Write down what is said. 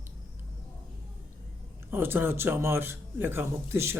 আলোচনা হচ্ছে আমার লেখা মুক্তির।